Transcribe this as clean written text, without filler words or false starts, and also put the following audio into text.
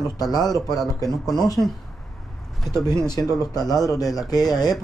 Los taladros, para los que no conocen, estos vienen siendo los taladros de aquella época.